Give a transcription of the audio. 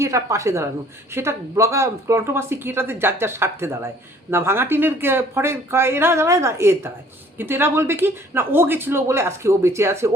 Creator পাশে দাঁড়ানো, সেটা ব্লগার কন্ট্রোভার্সি ক্রিয়েটারদের যার যার স্বার্থে দাঁড়ায় না, ভাঙা টিনের ফরে এরা দাঁড়ায় না, এ দাঁড়ায়। কিন্তু এরা বলবে কি না, ও গেছিলো বলে আজকে ও বেঁচে আছে।